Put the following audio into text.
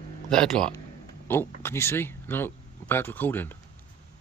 That headlight. Oh, can you see? No, bad recording.